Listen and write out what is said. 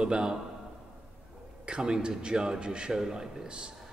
About coming to judge a show like this?